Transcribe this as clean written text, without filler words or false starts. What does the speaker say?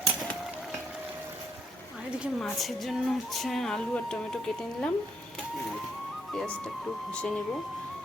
আর এদিকে মাছের জন্য হচ্ছে আলু আর টমেটো কেটে নিলাম, পেঁয়াজটা একটু ঘষে নেব।